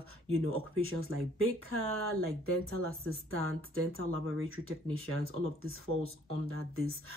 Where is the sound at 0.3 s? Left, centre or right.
Right.